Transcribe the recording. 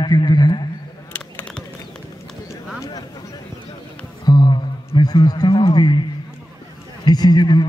के अंदर है और मैं समझता हूँ अभी डिसीजन।